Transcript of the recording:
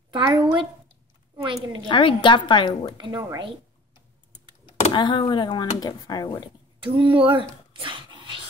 Firewood? Oh, I'm gonna get I already got firewood. I know, right? I would I want to get firewood again. Two more.